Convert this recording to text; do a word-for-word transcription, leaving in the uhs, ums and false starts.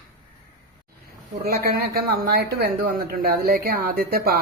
ഉരുളക്കിഴങ്ങൊക്കെ നന്നായിട്ട് വെന്ത് വന്നിട്ടുണ്ട്. അതിലേക്ക് ആദ്യത്തെ പാ